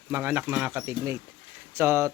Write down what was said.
Mga anak, mga kapigmate. So,